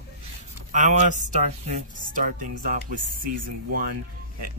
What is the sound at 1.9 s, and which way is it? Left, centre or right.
Music, right.